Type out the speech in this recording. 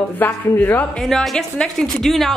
Vacuumed it up. And I guess the next thing to do now